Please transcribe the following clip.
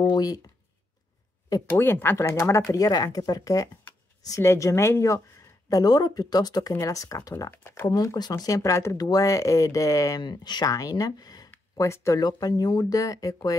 E poi intanto le andiamo ad aprire, anche perché si legge meglio da loro piuttosto che nella scatola. Comunque sono sempre altre due ed è Shine. Questo è l'Opal Nude e questo.